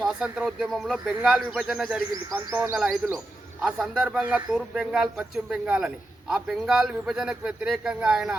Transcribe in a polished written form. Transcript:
స్వాతంత్రోద్యమంలో బెంగాల్ విభజన జరిగింది 1905లో. ఆ సందర్భంగా తూర్పు బెంగాల్, పశ్చిమ బెంగాల్ అని ఆ బెంగాల్ విభజనకు వ్యతిరేకంగా ఆయన